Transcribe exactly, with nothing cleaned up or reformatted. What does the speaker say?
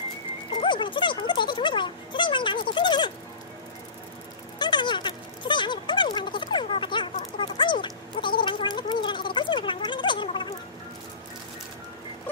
그리고 이거는 주사위 껌. 이것도 애들이 정말 좋아해요. 주사위 모양인데 안에 이렇게 흔들면은 딸랑딸랑해요. 약간 주사위 안에 뭐 동그라미 모양인데 되게 새콤한 것 같아요. 이거, 이것도 껌입니다. 이것도 애기들이 많이 좋아하는데 부모님들은 애들이 껌 씹는 걸 별로 안 좋아하는데도 애들은 먹으려고 합니다.